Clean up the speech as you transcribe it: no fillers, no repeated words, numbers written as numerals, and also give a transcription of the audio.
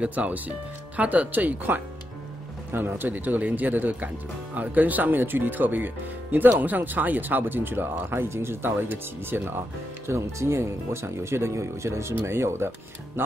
个造型，它的这一块，看到没有？这里这个连接的这个杆子啊，跟上面的距离特别远，你再往上插也插不进去了啊，它已经是到了一个极限了啊。这种经验，我想有些人有，有些人是没有的。然